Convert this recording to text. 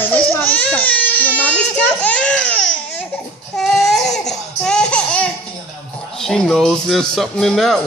Where's mommy's cup? You want mommy's cup? She knows there's something in that